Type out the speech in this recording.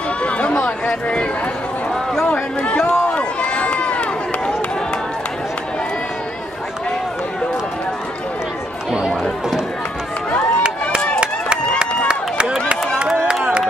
Come on, Henry. Go, Henry, go! Come on, Wyatt. Go, Josiah!